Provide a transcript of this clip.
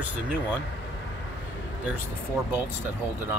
Here's the new one. There's the four bolts that hold it on.